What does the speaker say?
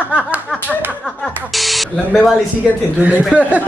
लंबे बाल इसी के थे जो नहीं।